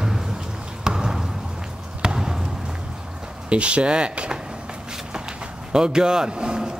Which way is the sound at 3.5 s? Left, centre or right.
Right.